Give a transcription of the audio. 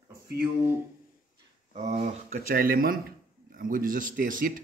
A few kachai lemon. I'm going to just taste it.